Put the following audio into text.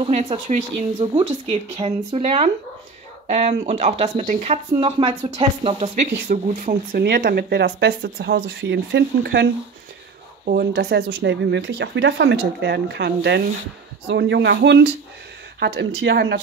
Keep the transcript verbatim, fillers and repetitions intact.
Versuchen jetzt natürlich, ihn so gut es geht kennenzulernen ähm, und auch das mit den Katzen nochmal zu testen, ob das wirklich so gut funktioniert, damit wir das Beste zu Hause für ihn finden können und dass er so schnell wie möglich auch wieder vermittelt werden kann. Denn so ein junger Hund hat im Tierheim natürlich